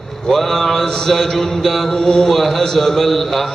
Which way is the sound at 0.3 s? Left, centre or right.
Centre.